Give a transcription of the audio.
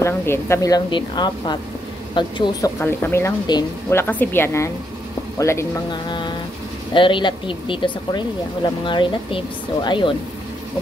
Lang din. Kami lang din apat. Pag Chuseok, kami lang din. Wala kasi biyanan. Wala din mga relative dito sa Korea. Wala mga relatives. So, ayun.